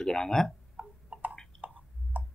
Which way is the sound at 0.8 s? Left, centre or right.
Right.